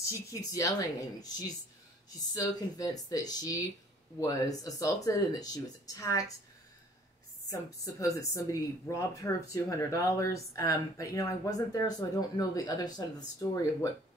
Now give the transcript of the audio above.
She keeps yelling, and she's so convinced that she was assaulted and that she was attacked. Some suppose that somebody robbed her of $200. But, you know, I wasn't there, so I don't know the other side of the story of what